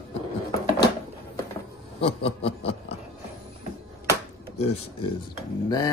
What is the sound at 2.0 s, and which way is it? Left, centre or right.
Snicker, centre.